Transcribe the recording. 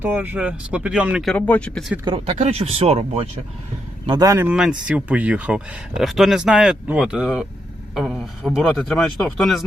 Теж склопідйомники робочі, підсвітка робоча. Та коротше, все робоче. На даний момент сів, поїхав. Хто не знає, от, обороти тримають, що, хто не знає.